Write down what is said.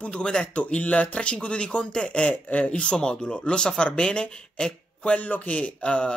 Appunto, come detto, il 3-5-2 di Conte è il suo modulo, lo sa far bene, è quello che